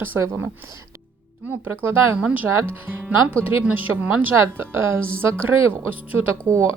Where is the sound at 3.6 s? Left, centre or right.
Right.